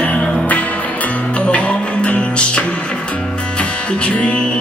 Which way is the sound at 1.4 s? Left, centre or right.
Left.